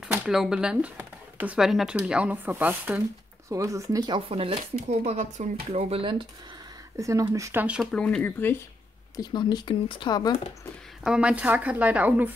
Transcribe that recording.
Von Globleland. Das werde ich natürlich auch noch verbasteln. So ist es nicht. Auch von der letzten Kooperation mit Globleland ist ja noch eine Stanzschablone übrig, die ich noch nicht genutzt habe. Aber mein Tag hat leider auch nur